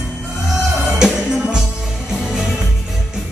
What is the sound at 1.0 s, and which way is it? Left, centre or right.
Music, centre.